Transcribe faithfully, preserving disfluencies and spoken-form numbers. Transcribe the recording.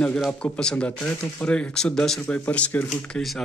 अगर आपको पसंद आता है तो पर एक सौ दस रुपये पर स्क्वायर फुट के हिसाब।